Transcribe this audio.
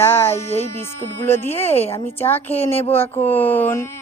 তাই এই বিস্কুটগুলো দিয়ে আমি চা খেয়ে নেব এখন।